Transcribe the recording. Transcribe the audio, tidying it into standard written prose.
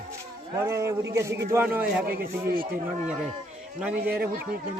পরে উড়ি গেছে কি দোয়ানো হাকে গেছে কি নামিয়ে রে নামি যায় রে হুট।